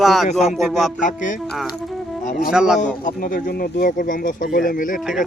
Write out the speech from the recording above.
দোয়া করবো আপনাকে। হ্যাঁ। আর ইনশাল্লাহ দোয়া করবো। আপনাদের জন্য দোয়া করবো আমরা সকলে মিলে, ঠিক আছে।